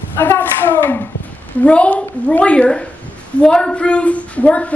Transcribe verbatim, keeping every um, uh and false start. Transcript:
I got some Ro Royer waterproof work.